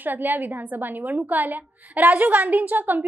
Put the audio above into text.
महाराष्ट्रातल्या विधानसभा निवडणुका आल्या. राजीव गांधींच्या.